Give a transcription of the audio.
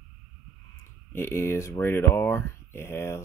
It is rated R. It has